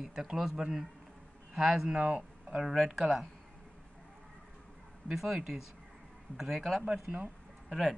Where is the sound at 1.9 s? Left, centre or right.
Right.